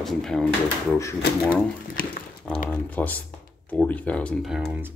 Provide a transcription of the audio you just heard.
Pounds of grocery tomorrow, plus 40,000 pounds.